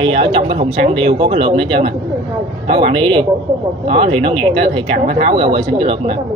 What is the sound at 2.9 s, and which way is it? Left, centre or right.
Speech, right.